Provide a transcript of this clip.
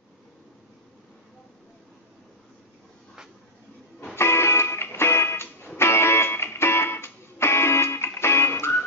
(no speech)